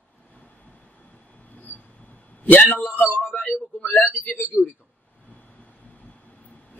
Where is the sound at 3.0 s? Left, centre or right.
Left.